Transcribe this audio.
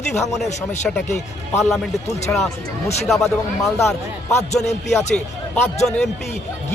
নদী ভাঙনের সমস্যাটাকে পার্লামেন্টে তুলছে না। মুর্শিদাবাদ এবং মালদার 5 জন এমপি আছে, 5 জন এমপি।